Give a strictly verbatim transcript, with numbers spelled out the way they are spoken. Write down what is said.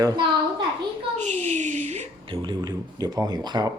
น้องกับพี่ก็มี เร็วเร็วเร็วเดี๋ยวพ่อหิวข้าว